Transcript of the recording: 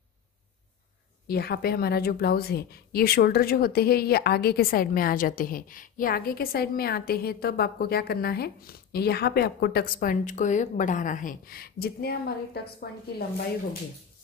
यहाँ पे हमारा जो ब्लाउज़ है ये शोल्डर जो होते हैं ये आगे के साइड में आ जाते हैं। ये आगे के साइड में आते हैं तब आपको क्या करना है, यहाँ पे आपको टक्स पॉइंट को बढ़ाना है। जितने हमारी टक्स पॉइंट की लंबाई होगी।